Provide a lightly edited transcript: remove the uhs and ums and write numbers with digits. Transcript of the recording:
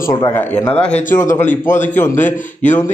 சொல்கிறாங்க. என்னதான் ஹெச் வினோத் அவர்கள் இப்போதைக்கு வந்து இது வந்து